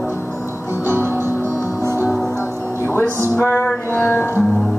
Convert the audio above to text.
You whispered in.